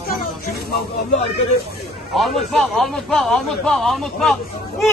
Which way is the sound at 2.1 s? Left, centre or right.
Centre.